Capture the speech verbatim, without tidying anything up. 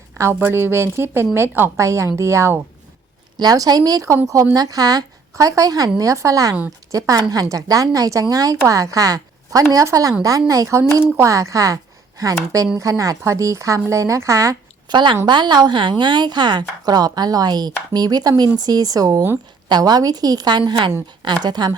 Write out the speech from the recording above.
เอาบริเวณที่เป็นเม็ดออกไปอย่างเดียว แล้วใช้มีดคมๆนะคะ ค่อยๆหั่นเนื้อฝรั่ง เจ๊ปานหั่นจากด้านในจะง่ายกว่าค่ะ เพราะเนื้อฝรั่งด้านในเขานิ่มกว่าค่ะ หั่นเป็นขนาดพอดีคำเลยนะคะ ฝรั่งบ้านเราหาง่ายค่ะ กรอบอร่อย มีวิตามินซีสูง แต่ว่าวิธีการหั่นอาจจะทำ